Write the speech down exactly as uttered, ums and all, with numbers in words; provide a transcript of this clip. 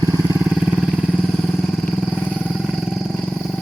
(no speech)